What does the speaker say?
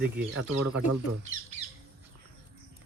দেখি এত বড় কাঁঠাল তো।